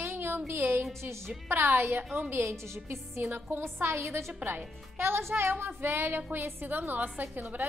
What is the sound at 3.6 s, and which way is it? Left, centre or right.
Speech, right.